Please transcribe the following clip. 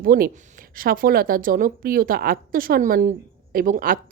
জীবনে সফলতা, জনপ্রিয়তা, আত্মসম্মান এবং।